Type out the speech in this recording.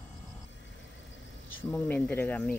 주목면 들어갑니다.